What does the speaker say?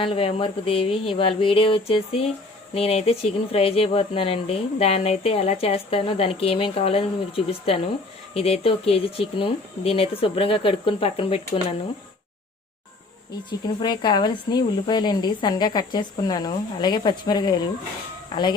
వేమవరపు దేవి. ఇవాళ వీడియో వచ్చేసి నేనైతే చికెన్ ఫ్రై చేయబోతున్నానండి. దాన్ని అయితే ఎలా చేస్తానో, దానికి ఏమేం కావాలని మీకు చూపిస్తాను. ఇదైతే 1 కేజీ చికెను. దీన్ని అయితే శుభ్రంగా కడుక్కుని పక్కన పెట్టుకున్నాను. ఈ చికెన్ ఫ్రై కావాల్సిన ఉల్లిపాయలండి, సన్నగా కట్ చేసుకున్నాను. అలాగే పచ్చిమిరకాయలు, అలాగే.